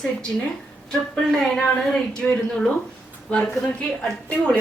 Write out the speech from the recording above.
സെറ്റിന് 999 ആണ് റേറ്റ് വരുന്നുള്ളൂ. വർക്ക് നോക്കി, അടിപൊളി.